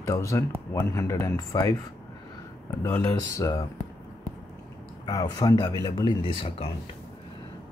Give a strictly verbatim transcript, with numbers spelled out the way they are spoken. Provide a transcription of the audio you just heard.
Thousand one hundred and five dollars uh, uh, fund available in this account.